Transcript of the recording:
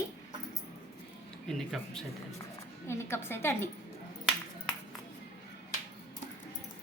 ఎన్ని కప్స్ అయితే? ఎన్ని కప్స్ అయితే అన్ని.